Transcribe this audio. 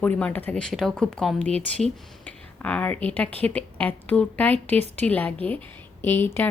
পরিমাণটা থাকে সেটাও খুব কম দিয়েছি। আর এটা খেতে এতটাই টেস্টি লাগে, এইটা।